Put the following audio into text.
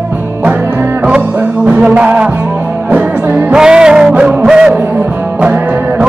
Man up and realize he's the only way. Man.